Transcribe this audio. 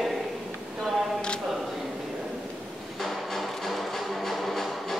Diving bunting.